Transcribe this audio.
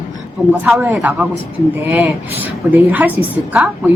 뭔가 사회에 나가고 싶은데 뭐 내일 할 수 있을까? 뭐.